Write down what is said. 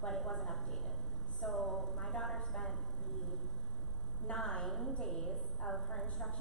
But it wasn't updated. So my daughter spent the 9 days of her instruction.